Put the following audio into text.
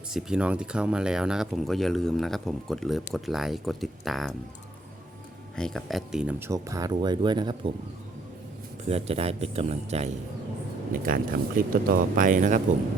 สิพี่น้องที่เข้ามาแล้วนะครับผมก็อย่าลืมนะครับผมกด love กดไลค์กดติดตาม ให้กับแอดตีนำโชคพารวยด้วยนะครับผม เพื่อจะได้เป็นกำลังใจ ในการทำคลิปต่อๆไปนะครับผม